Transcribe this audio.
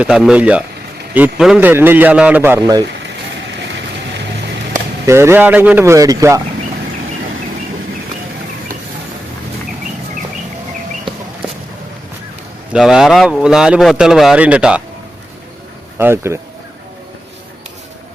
തന്നില്ല, ഇപ്പോഴും തരുന്നില്ല എന്നാണ് പറഞ്ഞത്. തരികയാണെങ്കിൽ മേടിക്ക. ഇതാ വേറെ 4 പോത്തുകൾ വേറെ ഉണ്ട് കേട്ടാ. ആ നിക്കണ്.